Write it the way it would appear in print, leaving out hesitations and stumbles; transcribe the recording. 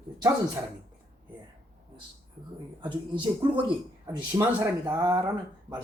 잦은 사람입니다. 예. 아주 인생 굴곡이 아주 심한 사람이다라는 말씀.